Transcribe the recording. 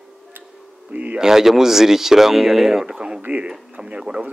Ntiyajya amuzirikira. Buriya rero reka nkubwire, nta Munyarwanda wavuze.